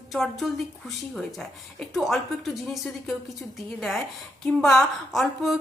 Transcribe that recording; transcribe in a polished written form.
চটজলদি খুশি হয়ে যায়। একটু অল্প একটু জিনিস যদি কেউ কিছু দিয়ে দেয়, কিংবা অল্প।